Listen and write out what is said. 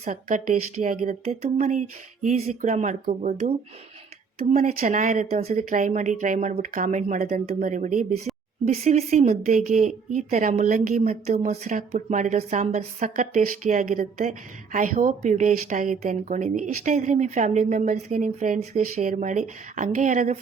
ಸಖತ್ ಟೇಸ್ಟಿಯಾಗಿರುತ್ತೆ. ತುಂಬಾ ಈಸಿ ಕೂಡ ಮಾಡ್ಕೋಬೋದು. ತುಂಬಾ ಚೆನ್ನಾಗಿರುತ್ತೆ. ಒಂದ್ಸತಿ ಟ್ರೈ ಮಾಡಿ, ಟ್ರೈ ಮಾಡಿಬಿಟ್ಟು ಕಾಮೆಂಟ್ ಮಾಡೋದಂತೂ ಮರಿಬೇಡಿ. ಬಿಸಿ ಬಿಸಿ ಬಿಸಿ ಮುದ್ದೆಗೆ ಈ ಥರ ಮುಲ್ಲಂಗಿ ಮತ್ತು ಮೊಸರು ಹಾಕ್ಬಿಟ್ಟು ಮಾಡಿರೋ ಸಾಂಬಾರು ಸಖತ್ ಟೇಸ್ಟಿಯಾಗಿರುತ್ತೆ. I hope ಈ ವಿಡಿಯೋ ಇಷ್ಟ ಆಗುತ್ತೆ ಅಂದ್ಕೊಂಡಿದ್ದೀನಿ. ಇಷ್ಟ ಇದ್ದರೆ ನಿಮ್ಮ ಫ್ಯಾಮಿಲಿ ಮೆಂಬರ್ಸ್ಗೆ, ನಿಮ್ಮ ಫ್ರೆಂಡ್ಸ್ಗೆ ಶೇರ್ ಮಾಡಿ. ಹಂಗೆ ಯಾರಾದರೂ.